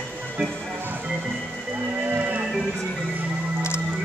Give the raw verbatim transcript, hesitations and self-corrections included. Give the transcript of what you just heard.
(no speech)